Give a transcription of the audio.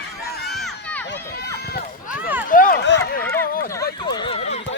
해봐. 네가 이겨. 해봐, 네가.